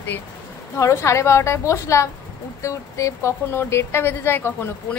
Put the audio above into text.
ধরো 12:30টায় বসলাম, উঠতে উঠতে কখনো 1:30 বেজে যায়, কখনো 1:45।